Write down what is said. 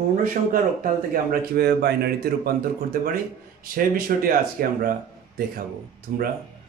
পূর্ণ সংখ্যার অক্টাল থেকে আমরা কিভাবে বাইনারিতে রূপান্তর করতে পারি সেই বিষয়টি আজকে আমরা দেখাবো। তোমরা